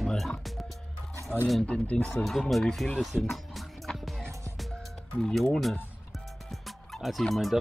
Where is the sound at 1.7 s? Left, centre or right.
Centre.